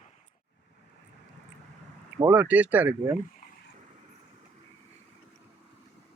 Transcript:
அவ்வளோ டேஸ்ட்டாக இருக்குது.